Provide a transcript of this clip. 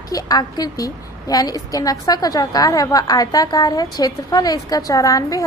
की आकृति यानी इसके नक्शा का जो आकार है वह आयताकार है। क्षेत्रफल है इसका 94।